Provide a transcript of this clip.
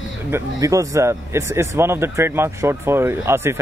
Because it's one of the trademark shot for Asif.